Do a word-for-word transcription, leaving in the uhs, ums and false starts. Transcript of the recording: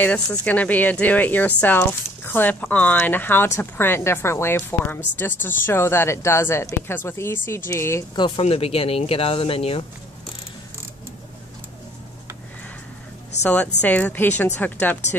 This is going to be a do-it-yourself clip on how to print different waveforms, just to show that it does it, because with E C G, go from the beginning, get out of the menu. So let's say the patient's hooked up to